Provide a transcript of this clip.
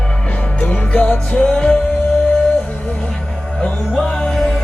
ต้องกอดเธอ เอาไว้